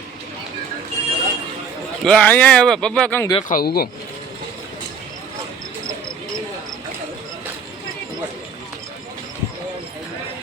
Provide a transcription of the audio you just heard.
અહીંયા હવે પપ્પા કંઈક દેખાવું ગો.